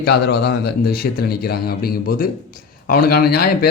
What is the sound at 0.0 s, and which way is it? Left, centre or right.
Speech, left.